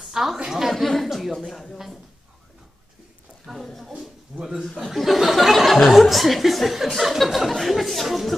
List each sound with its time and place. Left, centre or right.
0.1 s a sound: centre
0.4 s a woman's voice: centre
0.7 s a woman's voice: centre
1.4 s a woman's voice: centre
3.5 s speech: centre
4.3 s a man's voice: centre
4.7 s speech: centre